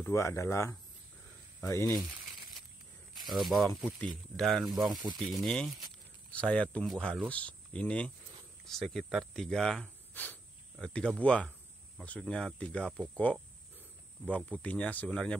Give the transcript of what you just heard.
Kedua adalah ini bawang putih, dan bawang putih ini saya tumbuk halus. Ini sekitar tiga buah, maksudnya 3 pokok bawang putihnya. Sebenarnya.